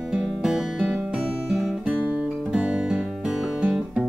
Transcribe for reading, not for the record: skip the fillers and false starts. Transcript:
(no speech)